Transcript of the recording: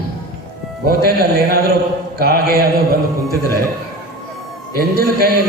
ಬಹುತೇಕ ಅಲ್ಲಿ ಏನಾದರೂ ಕಾಗೆ ಅದು ಬಂದು ಕುಂತಿದ್ರೆ ಎಂಜಿಲ್ ಕೈ.